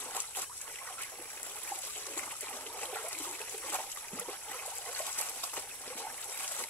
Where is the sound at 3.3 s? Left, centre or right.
Left.